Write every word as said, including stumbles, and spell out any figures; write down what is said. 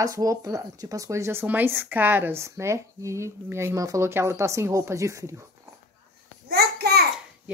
As roupas, tipo, as coisas já são mais caras, né? E minha irmã falou que ela tá sem roupa de frio. E